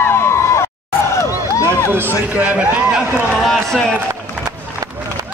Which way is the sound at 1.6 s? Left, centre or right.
Right.